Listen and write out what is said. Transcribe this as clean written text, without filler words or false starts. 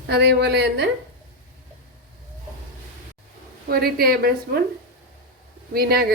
അതേപോലെ തന്നെ 1 table spoon വിനാഗിരി.